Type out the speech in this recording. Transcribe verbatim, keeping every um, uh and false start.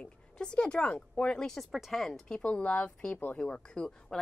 Just to get drunk, or at least just pretend. People love people who are cool, or